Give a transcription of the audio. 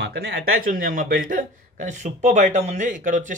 కానీ అటాచ్ ఉంది అమ్మ బెల్ట్, కానీ సూపర్ ఐటమ్ ఉంది. ఇక్కడ వచ్చేసి.